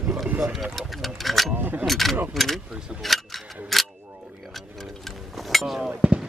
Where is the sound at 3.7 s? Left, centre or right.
Centre.